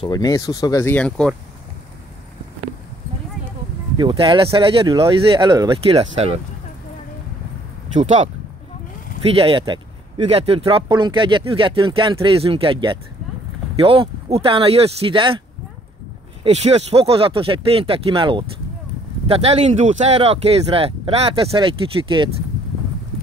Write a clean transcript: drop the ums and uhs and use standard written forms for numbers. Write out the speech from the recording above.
Hogy mész szuszog ez ilyenkor? Jó, te el leszel egyedül a izé elől, vagy ki lesz elől? Csutak? Figyeljetek! Ügetőn trappolunk egyet, ügetőn kentrézünk egyet. Jó? Utána jössz ide, és jössz fokozatos egy pénteki melót. Tehát elindulsz erre a kézre, ráteszel egy kicsikét.